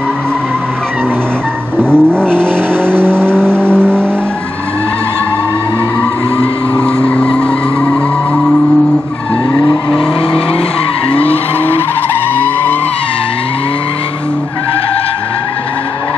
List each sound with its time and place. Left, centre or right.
1.8 s vehicle: centre
2.9 s vehicle: right
3.2 s vehicle: centre
6.8 s vehicle: centre